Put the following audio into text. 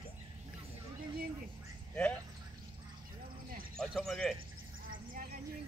Siku nyingi. Eh? Achomegei. Miaka nyingi.